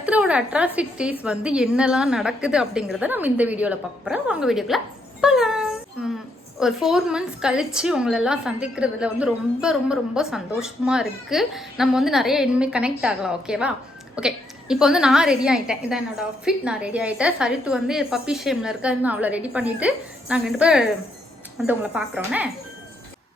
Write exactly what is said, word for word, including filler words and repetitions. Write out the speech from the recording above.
சரித்ராவோட atrocities வந்து என்னெல்லாம் நடக்குது அப்படிங்கிறத நம்ம இந்த வீடியோவில் பார்க்க போகிறோம். வாங்க, வீடியோக்குள்ள போகலாம். ஒரு ஃபோர் மந்த்ஸ் கழித்து உங்களெல்லாம் சந்திக்கிறதுல வந்து ரொம்ப ரொம்ப ரொம்ப சந்தோஷமாக இருக்குது. நம்ம வந்து நிறைய இனிமேல் கனெக்ட் ஆகலாம், ஓகேவா? ஓகே, இப்போ வந்து நான் ரெடி ஆகிட்டேன். இதான் என்னோட அவுட்ஃபிட். நான் ரெடி ஆகிட்டேன். சரித்து வந்து பப்பி ஷேமில் இருக்காரு. நான் அவளை ரெடி பண்ணிவிட்டு நாங்கள் ரெண்டு பேர் வந்து உங்களை பார்க்குறோன்னே.